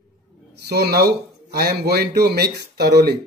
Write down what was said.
So now I am going to mix thoroughly.